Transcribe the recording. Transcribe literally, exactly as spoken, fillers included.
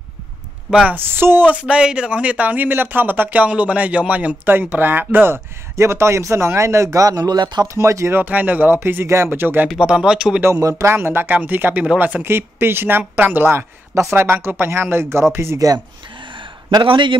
បាទសួស្តីអ្នកទាំងអស់គ្នាតើនេះមាន laptop មកទឹកចង់លក់មកនេះយកមកខ្ញុំទិញ Brother យើងបន្តខ្ញុំសិនថ្ងៃនៅ God នឹងលក់ laptop ថ្មីជារាល់ថ្ងៃនៅ God P C Game បញ្ចូល game ពីរពាន់ប្រាំរយឈូ Windows មួយម៉ឺនប្រាំរយនិងដាក់កម្មវិធីការពីមួយរយ license key ពីរឆ្នាំប្រាំដុល្លារដោះស្រាយបានគ្រប់បញ្ហានៅ God P C Game អ្នកទាំងអស់គ្នា។